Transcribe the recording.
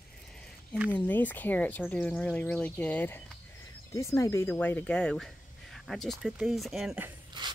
And then these carrots are doing really, really good. This may be the way to go. I just put these in.